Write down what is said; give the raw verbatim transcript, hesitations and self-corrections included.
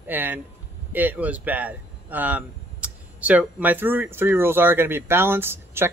and it was bad. Um, so my three, three rules are gonna be balance, check.